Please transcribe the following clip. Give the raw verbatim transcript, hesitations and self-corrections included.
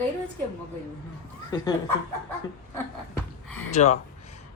કર્યું જ કે મગજ? જો.